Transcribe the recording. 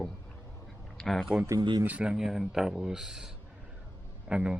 Konting linis lang yan. Tapos ano,